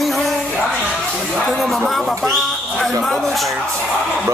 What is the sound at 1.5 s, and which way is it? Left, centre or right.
Speech, centre.